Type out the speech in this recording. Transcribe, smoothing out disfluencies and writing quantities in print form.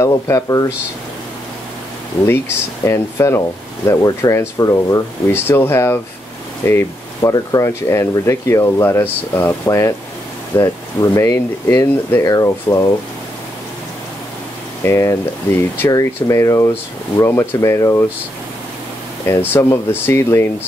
Yellow peppers, leeks, and fennel that were transferred over. We still have a buttercrunch and radicchio lettuce plant that remained in the Aeroflow, and the cherry tomatoes, Roma tomatoes, and some of the seedlings.